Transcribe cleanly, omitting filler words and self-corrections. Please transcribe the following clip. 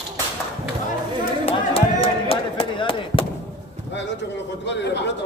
Dale, Feli, dale. Dale, el 8 con los controles y la pelota.